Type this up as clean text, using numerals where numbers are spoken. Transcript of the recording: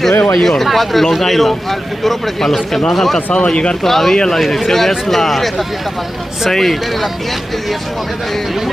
Nueva York, Long Island. Para los que no han alcanzado a llegar todavía, la dirección es la 6.